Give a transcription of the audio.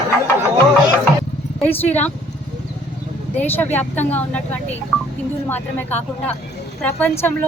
జై శ్రీరామ్. దేశవ్యాప్తంగా ఉన్నటువంటి హిందువులు మాత్రమే కాకుండా ప్రపంచంలో.